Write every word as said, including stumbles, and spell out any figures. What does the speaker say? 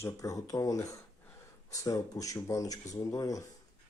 Вже приготованих. Все опущу в баночку з водою.